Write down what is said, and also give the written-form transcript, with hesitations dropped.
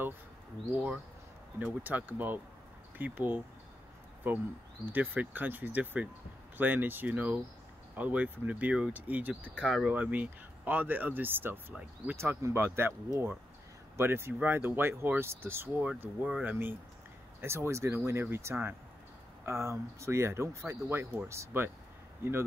War, you know, we're talking about people from different countries, different planets, you know, all the way from Nibiru to Egypt to Cairo. I mean, all the other stuff. Like, we're talking about that war. But if you ride the white horse, the sword, the word, I mean, that's always going to win every time. So yeah, don't fight the white horse. But, you know,